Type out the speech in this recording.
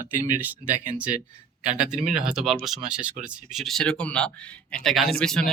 3 minute দেখেন যে গানটা 3 মিনিট হয়তো বা অল্প সময় শেষ করেছি। বিষয়টা সেরকম না। একটা গানের পেছনে।